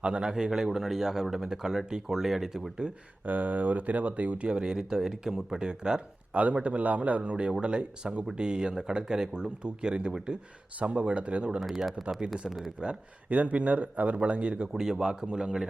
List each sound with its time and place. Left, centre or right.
0.0 s speech: right
0.3 s speech: centre
3.2 s speech: right
4.4 s speech: right
6.3 s speech: right
10.8 s speech: right
11.6 s speech: centre
13.3 s speech: right
14.7 s speech: centre